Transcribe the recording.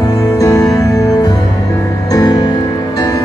(no speech)